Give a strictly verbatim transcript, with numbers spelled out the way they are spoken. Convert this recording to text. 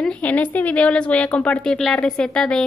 En este video les voy a compartir la receta de